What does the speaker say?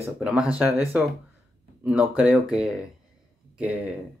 Pero más allá de eso, no creo que